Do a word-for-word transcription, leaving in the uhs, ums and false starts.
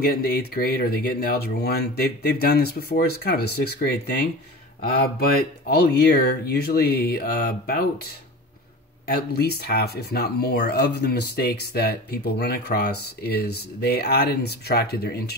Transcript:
Get into eighth grade or they get into Algebra one, they've, they've done this before. It's kind of a sixth grade thing. Uh, but all year, usually uh, about at least half, if not more, of the mistakes that people run across is they added and subtracted their